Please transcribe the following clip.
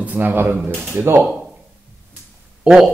つながるんですけど、お。